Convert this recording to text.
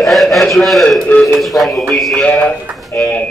Edgerrin is from Louisiana, and